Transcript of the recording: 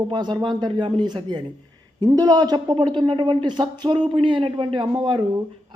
సర్వాంతర్యామిని సతి అని. ఇందులో చెప్పబడుతున్నటువంటి సత్స్వరూపిణి అయినటువంటి అమ్మవారు.